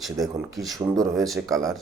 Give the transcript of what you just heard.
দেখুন কি সুন্দর হয়েছে কালার।